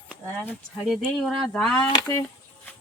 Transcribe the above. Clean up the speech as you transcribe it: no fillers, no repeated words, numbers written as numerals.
এখন ছাড়িয়ে দেই, ওরা যা আছে।